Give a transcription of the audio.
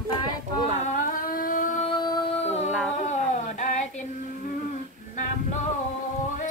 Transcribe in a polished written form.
Tai po đai tin nam lô.